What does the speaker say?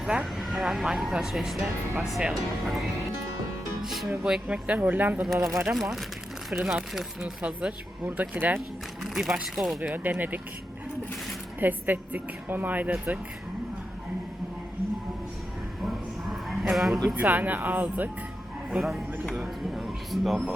Hemen market alışverişine başlayalım. Şimdi bu ekmekler Hollanda'da da var ama fırına atıyorsunuz, hazır. Buradakiler bir başka oluyor. Denedik, test ettik, onayladık. Hemen bir tane aldık. Hollanda ne kadar hatırlamıyorum. İkisi daha pahalı.